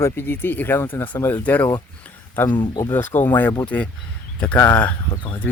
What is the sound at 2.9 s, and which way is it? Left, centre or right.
Speech, left.